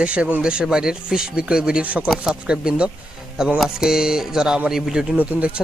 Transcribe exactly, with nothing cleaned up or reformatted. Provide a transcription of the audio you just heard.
দেশ এবং দেশের বাইরের ফিশ বিক্রয় বিডির সকল সাবস্ক্রাইব বৃন্দ এবং আজকে যারা আমার এই ভিডিওটি নতুন দেখছেন।